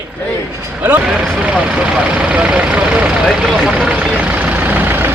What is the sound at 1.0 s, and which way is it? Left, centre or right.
Speech, centre.